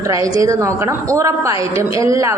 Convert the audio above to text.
Try ചെയ്ത് നോക്കണം. ഉറപ്പായിട്ടും എല്ലാവർക്കും.